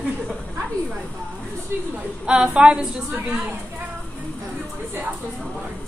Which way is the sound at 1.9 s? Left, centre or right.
Centre.